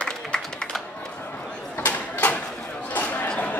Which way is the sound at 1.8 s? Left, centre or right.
Left.